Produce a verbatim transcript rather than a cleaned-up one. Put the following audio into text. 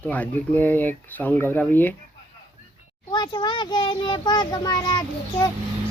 તો હાર્દિકને એક સોંગ ગવરાવીએ. પાંચ વાગે ને પગ મારા દુખે.